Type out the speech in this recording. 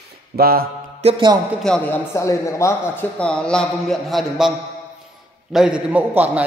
Và tiếp theo thì em sẽ lên cho các bác chiếc la vương miện hai đường băng. Đây thì cái mẫu quạt này.